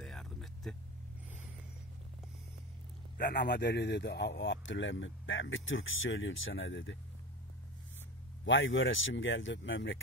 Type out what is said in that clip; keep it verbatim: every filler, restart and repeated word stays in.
Yardım etti. Lan ama deli dedi o Abdullah emmi, ben bir türkü söyleyeyim sana dedi. Vay göresim geldi memleket.